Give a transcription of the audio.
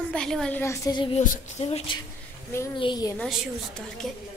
हम पहले वाले रास्ते से भी हो सकते थे, बट मेन यही है ना, शूज़ उतार के।